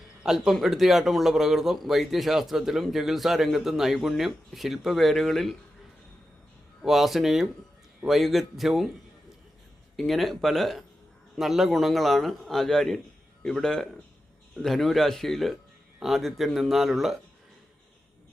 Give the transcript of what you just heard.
അല്പം എടുത്തുചാട്ടമുള്ള പ്രകൃതം, വൈദ്യശാസ്ത്രത്തിലും ചികിത്സാരംഗത്തും നൈപുണ്യം, ശില്പവേലകളിൽ വാസനയും വൈദഗ്ധ്യവും, ഇങ്ങനെ പല നല്ല ഗുണങ്ങളാണ് ആചാര്യൻ ഇവിടെ ധനുരാശിയിൽ ആദിത്യൻ നിന്നാലുള്ള.